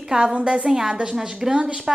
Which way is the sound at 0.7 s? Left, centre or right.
Centre.